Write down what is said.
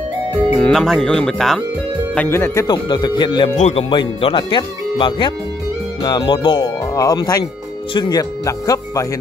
Năm 2018, Thanh Nguyễn lại tiếp tục được thực hiện niềm vui của mình, đó là test và ghép một bộ âm thanh chuyên nghiệp đẳng cấp và hiện.